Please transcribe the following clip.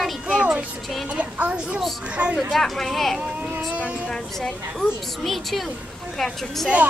Patrick chanted. Oops, I forgot my hat, SpongeBob said. Oops, me too, Patrick said.